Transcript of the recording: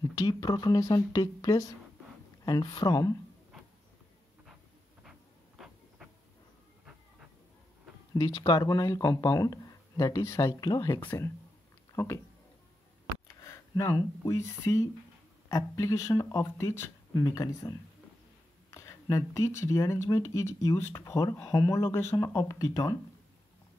Deprotonation take place and from this carbonyl compound, that is cyclohexane. Okay, now we see application of this mechanism. Now this rearrangement is used for homologation of ketone.